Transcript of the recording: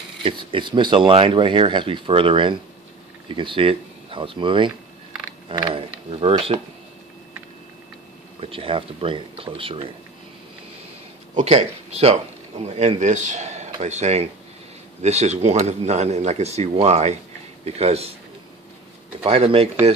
It's misaligned right here. It has to be further in. You can see it, how it's moving. All right, reverse it. But you have to bring it closer in. Okay, so I'm going to end this by saying this is one of none, and I can see why, because if I had to make this